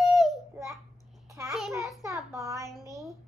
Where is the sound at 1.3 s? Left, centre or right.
Centre.